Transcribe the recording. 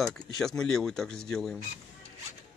Так, и сейчас мы левую также сделаем.